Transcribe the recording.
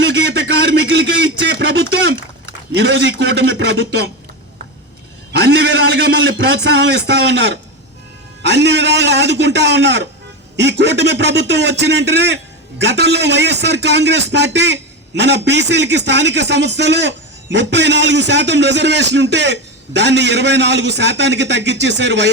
గీత కార్మికులకే ఇచ్చే ప్రభుత్వం ఈరోజు ఈ కూటమి ప్రభుత్వం. అన్ని విధాలుగా మనల్ని ప్రోత్సాహం ఇస్తా ఉన్నారు, అన్ని విధాలుగా ఆదుకుంటా ఉన్నారు. ఈ కూటమి ప్రభుత్వం వచ్చిన వెంటనే గతంలో వైఎస్ఆర్ కాంగ్రెస్ పార్టీ మన బీసీలకి స్థానిక సంస్థలు 34% రిజర్వేషన్ ఉంటే దాన్ని 24%కి తగ్గించేశారు.